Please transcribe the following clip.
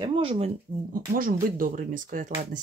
Можем быть добрыми, сказать, ладно,